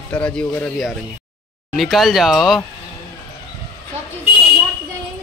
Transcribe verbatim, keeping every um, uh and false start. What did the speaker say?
तारा जी वगैरह भी आ रही हैं। निकल जाओ। सब चीज।